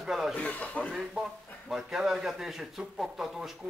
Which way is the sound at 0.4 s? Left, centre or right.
Left.